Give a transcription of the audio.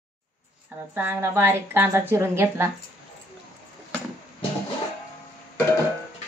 आता चांगला बारीक कांदा चिरून घेतला.